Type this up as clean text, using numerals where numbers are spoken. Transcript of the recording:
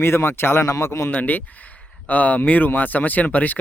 మీద మాకు చాలా నమ్మకం ఉందండి. మీరు మా సమస్యను పరిష్కరించాలి.